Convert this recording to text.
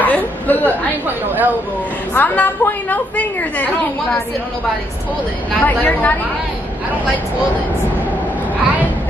Look, I ain't pointing no elbows. I'm not pointing no fingers at I don't want to sit on nobody's toilet. Not let alone mine. I don't like toilets.